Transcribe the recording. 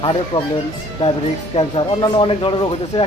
হার্টের problem, diabetics, cancer, অন্যান্য অনেক ধরনের রোগ হইতেছে।